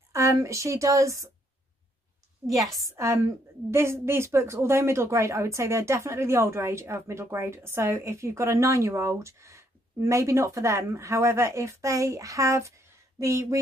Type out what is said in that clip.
She does, yes, these books, although middle grade, I would say they're definitely the older age of middle grade. So if you've got a 9-year-old, maybe not for them. However, if they have the